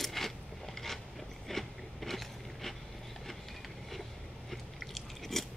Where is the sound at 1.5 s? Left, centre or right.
Centre.